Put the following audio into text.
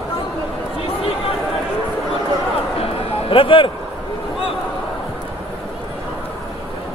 Refer!